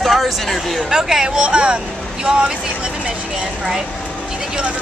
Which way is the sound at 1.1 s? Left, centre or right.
Centre.